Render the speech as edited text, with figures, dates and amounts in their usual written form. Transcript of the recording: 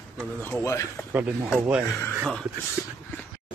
Running the whole way. Running the whole way.